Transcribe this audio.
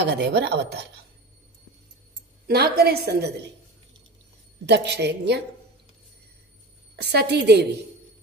ನಾಗದೇವರ ಅವತಾರ. ನಾಲ್ಕನೇ ಸಂದದಲ್ಲಿ ದಕ್ಷಯಜ್ಞ, ಸತೀದೇವಿ.